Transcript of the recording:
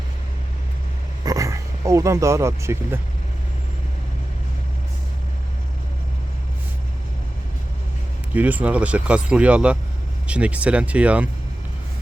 Oradan daha rahat bir şekilde. Görüyorsun arkadaşlar, kastrol yağla içindeki selentiye yağın.